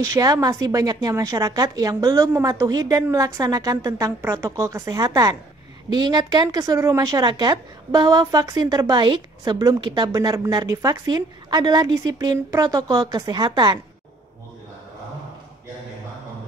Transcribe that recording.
Indonesia masih banyaknya masyarakat yang belum mematuhi dan melaksanakan tentang protokol kesehatan. Diingatkan ke seluruh masyarakat bahwa vaksin terbaik sebelum kita benar-benar divaksin adalah disiplin protokol kesehatan.